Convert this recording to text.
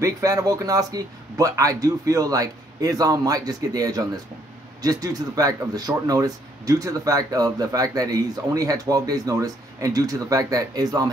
Big fan of Volkanovski, but I do feel like Islam might just get the edge on this one. Just due to the fact of the short notice, due to the fact of the fact that he's only had 12 days notice, and due to the fact that Islam